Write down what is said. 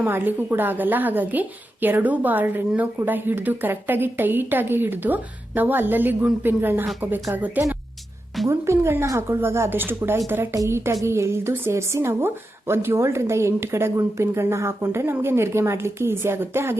ಮಾಡ್ಲಿಕ್ಕೂ ಕೂಡ ಆಗಲ್ಲ. ಹಾಗಾಗಿ ಎರಡೂ ಬಾರ್ಡ್ರನ್ನು ಕೂಡ ಹಿಡಿದು ಕರೆಕ್ಟಾಗಿ ಟೈಟಾಗಿ ಹಿಡಿದು ನಾವು ಅಲ್ಲಲ್ಲಿ ಗುಂಡ್ ಪಿನ್ಗಳನ್ನ ಹಾಕೋಬೇಕಾಗುತ್ತೆ. ಗುಂಡ್ ಪಿನ್ಗಳನ್ನ ಹಾಕೊಳ್ಳುವಾಗ ಆದಷ್ಟು ಕೂಡ ಈ ಥರ ಟೈಟಾಗಿ ಎಳೆದು ಸೇರಿಸಿ ನಾವು ಒಂದು 7ರಿಂದ 8 ಕಡೆ ಗುಂಡ್ ಪಿನ್ಗಳನ್ನ ಹಾಕೊಂಡ್ರೆ ನಮಗೆ ನೆರಿಗೆ ಮಾಡಲಿಕ್ಕೆ ಈಸಿ ಆಗುತ್ತೆ. ಹಾಗೆ.